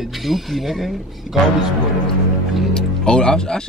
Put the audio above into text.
Dookie, nigga. Garbage water. Yeah. Oh, I should.